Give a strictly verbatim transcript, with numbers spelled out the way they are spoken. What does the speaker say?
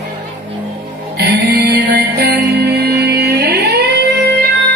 ऐ वतन।